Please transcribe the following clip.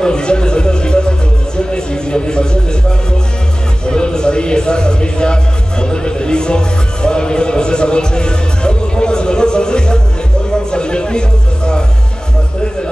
Oficiales, Sonido Gitano Producciones y Videofilmaciones Carlos. Sobre ahí está también ya totalmente listo para que, bueno, pues esa noche todos pongan su mejor sonrisa, porque hoy vamos a divertirnos hasta las 3 de la